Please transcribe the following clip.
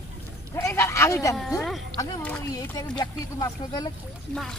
আগে জান, আগে এইটাকে ব্যক্তি মাছ খেতে গেলে।